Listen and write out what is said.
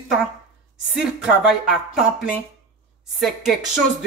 S'il travaille à temps plein, c'est quelque chose de